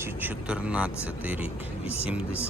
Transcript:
14 рік, 80.